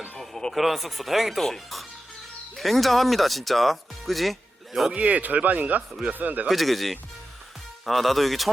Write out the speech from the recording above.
그런 숙소다. 형이 또 굉장합니다, 진짜. 그지? 여기에 절반인가? 우리가 쓰는 데가? 그지, 그지. 아, 나도 여기 처음.